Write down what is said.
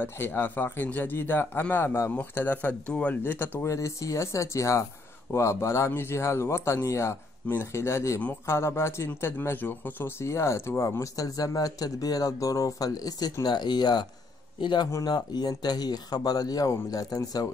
فتح آفاق جديدة أمام مختلف الدول لتطوير سياساتها وبرامجها الوطنية من خلال مقاربات تدمج خصوصيات ومستلزمات تدبير الظروف الاستثنائية. إلى هنا ينتهي خبر اليوم. لا تنسوا.